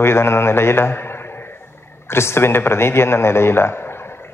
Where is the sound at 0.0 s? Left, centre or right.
Left.